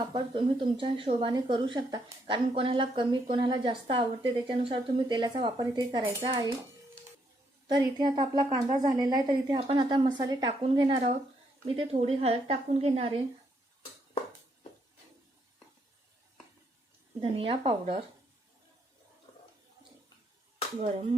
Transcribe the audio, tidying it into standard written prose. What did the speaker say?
वापर तुम्ही तुमच्या हिशोबाने करू शकता, कारण कोणाला कमी कोणाला जास्त आवडते त्याच्यानुसार तुम्ही तेलाचा वापर इथे करायचा आहे. तर इथे आता आपला कांदा झालेला आहे. तर इथे आपण आता मसाले टाकून घेणार आहोत. मी ते थोडी हळद टाकून घेणार आहे, धनिया पावडर, गरम.